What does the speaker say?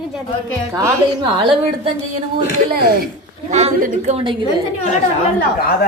Okay. காதை இன்னும் அளவு எடுத்தான் செய்யணுமோ இல்ல, காதுகிட்ட நிக்க மாட்டேங்குது. காதை.